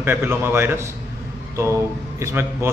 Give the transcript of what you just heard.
Papilloma virus, तो इसमें बहुत।